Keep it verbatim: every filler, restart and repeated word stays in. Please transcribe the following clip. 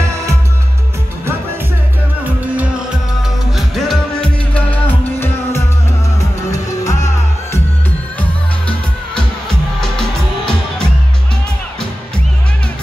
Nunca pensé que me olvidara, pero me evita la mirada. Ah.